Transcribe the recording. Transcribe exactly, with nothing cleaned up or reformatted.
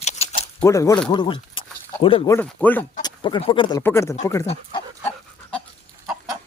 Golden, golden, golden, golden, golden, golden, golden. पकड, पकड त्याला, पकड त्याला, पकड त्याला.